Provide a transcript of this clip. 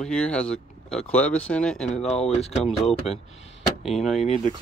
Here has a clevis in it, and it always comes open. And you know, you need the